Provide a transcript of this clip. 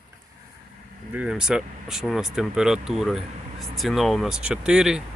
Дивимося, що у нас з температурою. Стіна у нас 4.